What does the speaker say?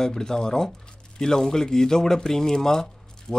இப்படி தான் வரும். இல்லை உங்களுக்கு இதை விட ப்ரீமியமாக.